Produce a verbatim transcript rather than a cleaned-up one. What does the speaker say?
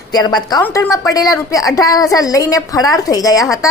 ત્યારબાદ કાઉન્ટરમાં પડેલા રૂપિયા અઢાર હજાર લઈને ફરાર થઈ ગયા હતા.